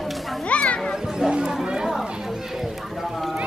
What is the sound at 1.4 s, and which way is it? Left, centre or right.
Chatter, centre.